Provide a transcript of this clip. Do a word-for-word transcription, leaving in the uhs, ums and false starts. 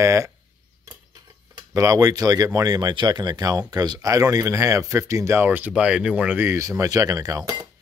But I'll wait till I get money in my checking account, 'cause I don't even have fifteen dollars to buy a new one of these in my checking account.